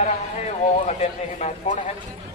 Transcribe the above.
रहा है वो अत्यंत ही महत्वपूर्ण है।